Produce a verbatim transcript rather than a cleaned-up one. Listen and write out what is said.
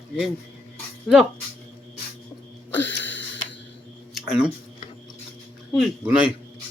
Yan. Lo. Ano? Uy. Bunay.